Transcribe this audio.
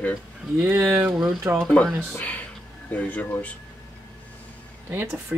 Here. Yeah, road to Alcarnus. Yeah, use your horse. Dang, it's a free.